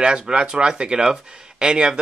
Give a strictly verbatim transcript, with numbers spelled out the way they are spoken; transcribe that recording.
As, but that's what I think it of. And you have the